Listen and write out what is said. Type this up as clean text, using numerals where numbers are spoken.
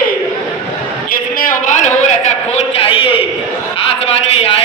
जिसमें उबाल हो ऐसा खून चाहिए। आसमान में आए।